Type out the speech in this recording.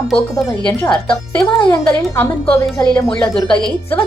போக்குபவள் என்று அர்த்தம். சிவாலயங்களில் அம்மன் கோவில்களிலும் உள்ள துர்கையை சிவ